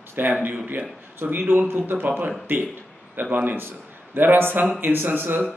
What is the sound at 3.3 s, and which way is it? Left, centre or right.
A man's voice, right.